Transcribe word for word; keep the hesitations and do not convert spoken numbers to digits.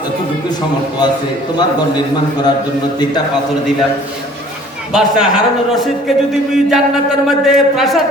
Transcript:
এতটুকু সামর্থ্য আছে, তোমার ঘর নির্মাণ করার জন্য তিনটা পাথর দিলাম। বাদশাহ হারুন রশিদকে যদি তুমি জান্নাতের মধ্যে প্রাসাদ।